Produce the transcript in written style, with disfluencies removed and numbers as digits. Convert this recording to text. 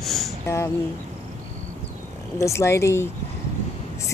This lady.